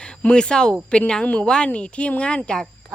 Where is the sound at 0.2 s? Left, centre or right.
Centre.